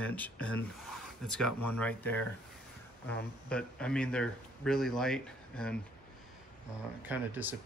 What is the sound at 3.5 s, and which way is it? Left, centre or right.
Speech, centre.